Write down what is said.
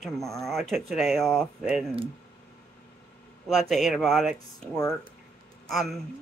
Tomorrow. I took today off and let the antibiotics work. I'm